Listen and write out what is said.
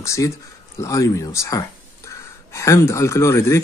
أكسيد الألومنيوم، صحيح. حمض الكلوريدريك.